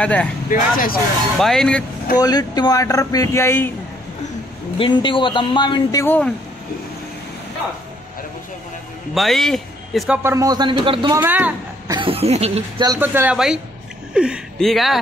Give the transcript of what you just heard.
भाई इनके कोली टमाटर पीटीआई बिंटी को बताम्मा मिंटी को भाई इसका प्रमोशन भी कर दूंगा मैं। चल तो चला भाई, ठीक है।